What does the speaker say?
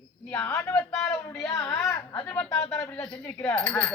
நீ ஆணவத்தால உன்னுடைய அதிர்வத்தால இப்படி செஞ்சிருக்கிற.